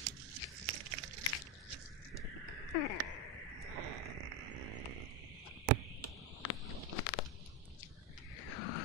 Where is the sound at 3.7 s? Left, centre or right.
Right.